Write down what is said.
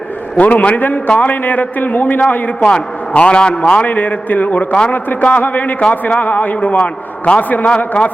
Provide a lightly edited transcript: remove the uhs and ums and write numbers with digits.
ஒரு மனிதன் காலை நேரத்தில் மூமினாக இருப்பான், ஆனால் மாலை நேரத்தில் ஒரு காரணத்திற்காக வேண்டி காஃபிராக ஆகிவிடுவான். காஃபிராக.